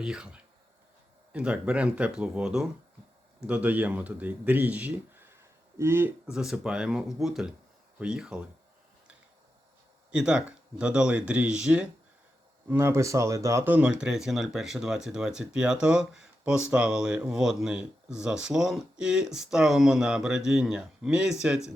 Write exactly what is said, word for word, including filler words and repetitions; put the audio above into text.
Поїхали. І так, беремо теплу воду, додаємо туди дріжджі і засипаємо в бутель. Поїхали. І так, додали дріжджі, написали дату нуль третє нуль перше дві тисячі двадцять п'ятого, поставили водний заслон і ставимо на бродіння. Місяць.